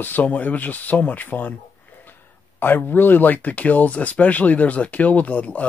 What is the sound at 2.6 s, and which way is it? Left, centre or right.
Speech, left.